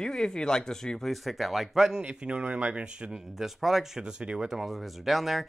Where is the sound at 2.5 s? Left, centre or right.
Right.